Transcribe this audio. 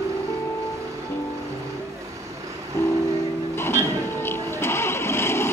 (no speech)